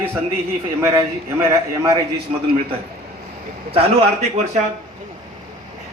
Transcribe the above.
संधी ही MRIGSमधून मिळत आहे. चालू आर्थिक वर्षात.